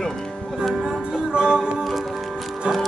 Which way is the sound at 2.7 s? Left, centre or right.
Right.